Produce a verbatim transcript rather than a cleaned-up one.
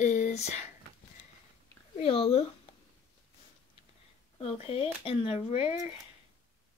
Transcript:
Is Riolu. Okay, and the rare.